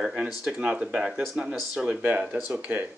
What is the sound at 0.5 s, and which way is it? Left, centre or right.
Speech, centre.